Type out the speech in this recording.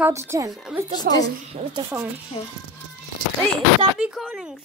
Count to 10. With the phone. With the phone. Here. Wait, stop recording.